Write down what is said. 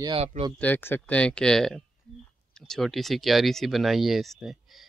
ये आप लोग देख सकते हैं कि छोटी सी क्यारी सी बनाई है इसने।